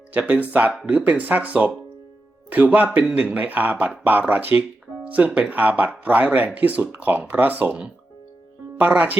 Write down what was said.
จะเป็นสัตว์หรือเป็นซากศพ ถือว่าเป็นหนึ่งในอาบัติปาราชิก ซึ่งเป็นอาบัติร้ายแรงที่สุดของพระสงฆ์ ปาราชิ